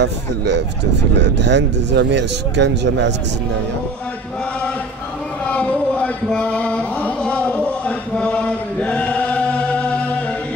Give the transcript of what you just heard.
في الأذهان جميع سكان جماعة كزناية. الله أكبر، الله أكبر.